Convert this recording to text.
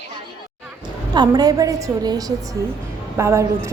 আমরা এবারে চলে এসেছি বাবা রুদ্র।